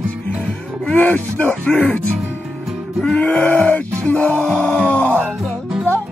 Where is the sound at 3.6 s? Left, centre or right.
Left.